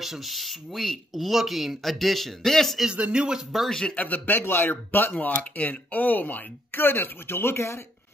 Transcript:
Some sweet looking additions. This is the newest version of the Begleiter button lock, and oh my goodness, would you look at it?